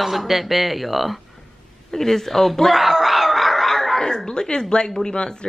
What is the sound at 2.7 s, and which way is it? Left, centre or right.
Snicker, centre.